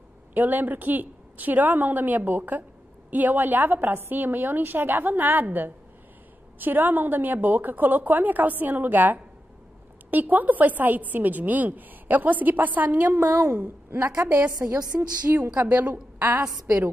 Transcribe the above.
Eu lembro que tirou a mão da minha boca e eu olhava pra cima e eu não enxergava nada. Tirou a mão da minha boca, colocou a minha calcinha no lugar. E quando foi sair de cima de mim, eu consegui passar a minha mão na cabeça e eu senti um cabelo áspero.